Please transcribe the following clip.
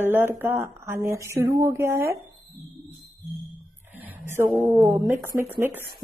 Colour का आना शुरू हो गया है। So mix mix mix.